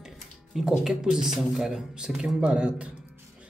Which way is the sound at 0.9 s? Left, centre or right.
Centre.